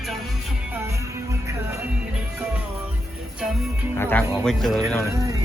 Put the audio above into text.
หาทางออกไม่เจอเลยพี่น้องเลย